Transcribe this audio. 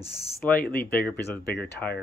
Slightly bigger because of the bigger tire.